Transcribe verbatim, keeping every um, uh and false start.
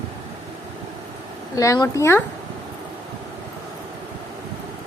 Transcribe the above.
ল্যাংটিয়া।